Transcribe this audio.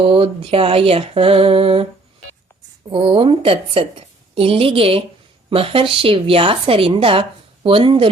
ಅಧ್ಯಾಯ. ಓಂ ತತ್ಸತ್. ಇಲ್ಲಿಗೆ ಮಹರ್ಷಿ ವ್ಯಾಸರಿಂದ 1.